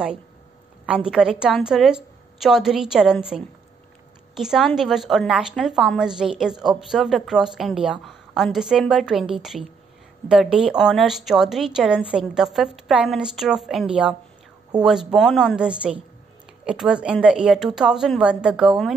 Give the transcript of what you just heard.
And the correct answer is Chaudhary Charan Singh. Kisan Divas or National Farmers Day is observed across India on December 23. The day honors Chaudhary Charan Singh, the fifth Prime Minister of India, who was born on this day. It was in the year 2001 the government